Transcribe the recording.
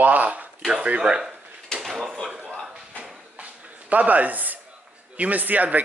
Your favorite. I love Faux Bois. Bubba's, you missed the advent.